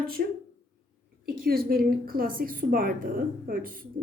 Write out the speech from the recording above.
Ölçü 200 milimlik klasik su bardağı ölçüsünde.